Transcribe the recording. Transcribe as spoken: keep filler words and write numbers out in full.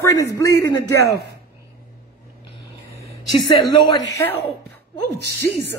Friend is bleeding to death. She said, Lord, help. Oh, Jesus.